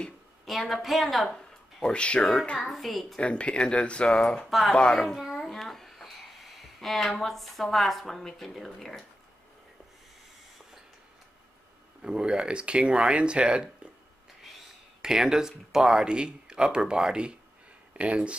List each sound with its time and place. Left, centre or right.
0.5 s speech: centre
2.6 s speech: centre
3.2 s speech: centre
4.5 s speech: centre
4.9 s a sound: centre
6.8 s speech: centre
12.0 s speech: centre
15.0 s speech: centre